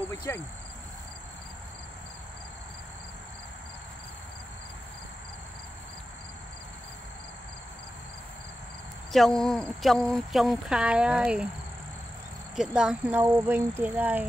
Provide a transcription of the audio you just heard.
វាចេញ ចុងខែហើយគេដោះណូវិញទៀតហើយ។